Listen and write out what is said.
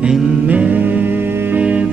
En medio.